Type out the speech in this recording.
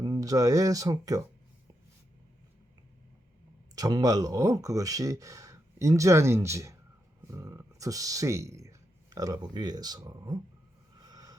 분자의 성격, 정말로 그것이 인지 아닌지 to see, 알아보기 위해서.